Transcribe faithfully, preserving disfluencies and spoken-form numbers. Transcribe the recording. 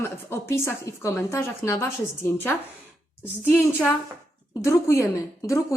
W opisach i w komentarzach na Wasze zdjęcia. Zdjęcia drukujemy. Drukujemy.